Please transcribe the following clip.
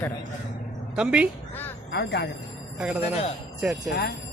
தம்பி கடை தானே? சரி சரி.